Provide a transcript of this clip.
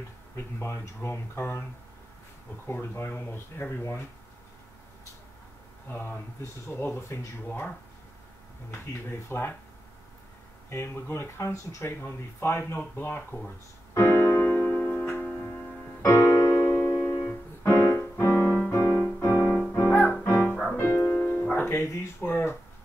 Written by Jerome Kern, recorded by almost everyone. This is All the Things You Are in the key of A flat. And we're going to concentrate on the 5-note block chords. Okay, these were